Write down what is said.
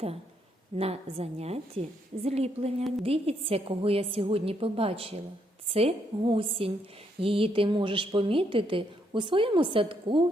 На занятті зліплення. Дивіться, кого я сьогодні побачила. Це гусінь. Її ти можеш помітити у своєму садку.